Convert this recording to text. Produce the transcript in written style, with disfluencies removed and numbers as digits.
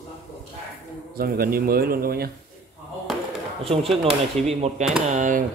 Gioăng gần như mới luôn các bác nhá. Nói chung chiếc nồi này chỉ bị một cái là.